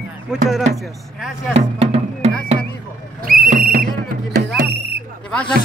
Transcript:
Muchas gracias. Gracias, gracias, amigo. El dinero que me das, te vas a